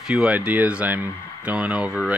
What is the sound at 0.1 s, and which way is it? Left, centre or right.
Speech, centre.